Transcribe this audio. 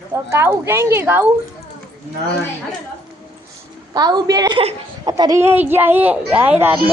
તો કાઉ કેમ ગઈ? કાઉ, કાઉ બે અત્યારે અહીંયા ગયા હે યાર. એટલે.